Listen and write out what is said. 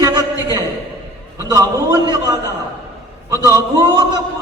ಜಗತ್ತಿಗೆ ಒಂದು ಅಮೂಲ್ಯವಾದ, ಒಂದು ಅಭೂತಪೂರ್ವ.